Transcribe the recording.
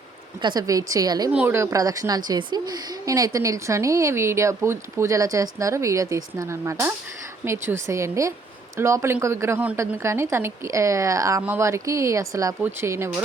కాసేపు వెయిట్ చేయాలి. 3 ప్రదక్షిణాలు చేసి నేనైతే నిల్చొని వీడియో పూజ ఎలా చేస్తున్నారో వీడియో తీస్తున్నాను అనమాట. మీరు చూసేయండి. లోపల ఇంకో విగ్రహం ఉంటుంది కానీ తనకి ఆ అమ్మవారికి అసలు ఆ పూజ చేయనివ్వరు.